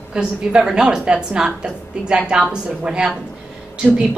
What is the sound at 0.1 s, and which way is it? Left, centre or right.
A woman's voice, centre.